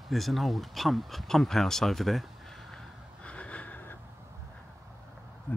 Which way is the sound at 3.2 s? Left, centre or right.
Left.